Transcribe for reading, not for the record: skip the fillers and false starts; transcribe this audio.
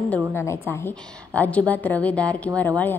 दळून आणायचं आहे. अजिबात रवेदार किंवा रवाळ.